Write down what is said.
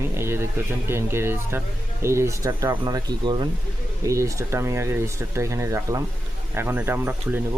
এই যে দেখতে পাচ্ছেন 10K register. এই রেজিস্টারটা আপনারা কি করবেন, এই রেজিস্টারটা আমি আগে রেজিস্টারটা এখানে রাখলাম। এখন এটা আমরা খুলে নেব।